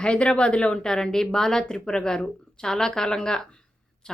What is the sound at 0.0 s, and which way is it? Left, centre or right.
Speech, left.